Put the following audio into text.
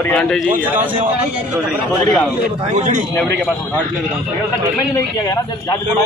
पांडे जी। रोजड़ी गाँव, रोजड़ी नेवरी के पास। उसका ट्रीटमेंट नहीं किया गया ना।